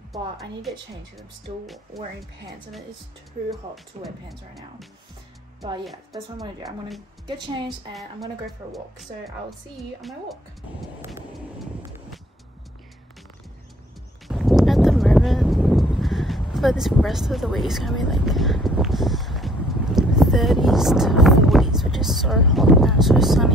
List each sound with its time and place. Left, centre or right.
0.1 s speech: centre
3.4 s speech: centre
7.2 s a woman's voice: centre
7.9 s speech: centre
14.2 s a sound: centre